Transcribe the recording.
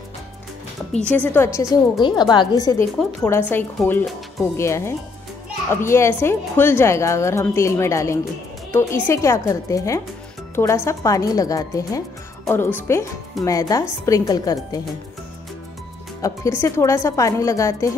पीछे से तो अच्छे से हो गई, अब आगे से देखो थोड़ा सा एक होल हो गया है। अब ये ऐसे खुल जाएगा अगर हम तेल में डालेंगे। तो इसे क्या करते हैं, थोड़ा सा पानी लगाते हैं और उस पर मैदा स्प्रिंकल करते हैं। अब फिर से थोड़ा सा पानी लगाते हैं।